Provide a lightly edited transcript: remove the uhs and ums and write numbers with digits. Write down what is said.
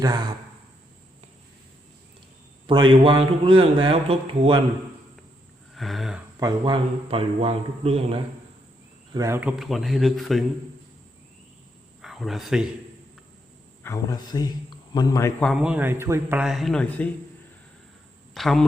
ดาบ ปล่อยวางทุกเรื่องแล้วทบทวน ปล่อยวางทุกเรื่องนะ แล้วทบทวนให้ลึกซึ้ง เอาละสิ เอาละสิ มันหมายความว่าไงช่วยแปลให้หน่อยสิ ทำ